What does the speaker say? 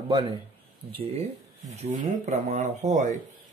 બને. જે જૂનું પ્રમાણ હોય.